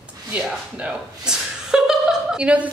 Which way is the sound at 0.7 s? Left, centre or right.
Centre.